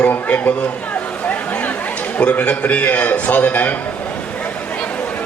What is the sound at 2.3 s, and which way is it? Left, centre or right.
A man's voice, left.